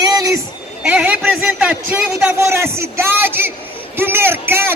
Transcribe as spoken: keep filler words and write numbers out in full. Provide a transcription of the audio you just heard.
Eles é representativo da voracidade do mercado.